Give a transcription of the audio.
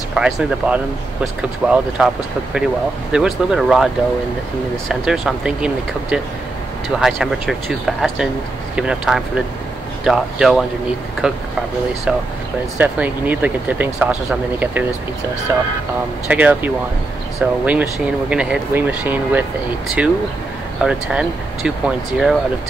Surprisingly, the bottom was cooked well, the top was cooked pretty well. There was a little bit of raw dough in the center, so I'm thinking they cooked it to a high temperature too fast and give enough time for the dough underneath to cook properly. So, but it's definitely, you need like a dipping sauce or something to get through this pizza. So check it out if you want. So Wing Machine, we're gonna hit Wing Machine with a 2 out of 10, 2.0 out of